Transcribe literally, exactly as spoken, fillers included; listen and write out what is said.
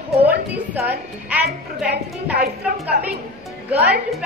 Hold the sun and prevent the night from coming. Girl.